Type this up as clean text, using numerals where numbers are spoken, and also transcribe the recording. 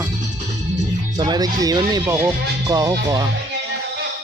สมัยตะกี้มันมี ป.6 ก 6 ก.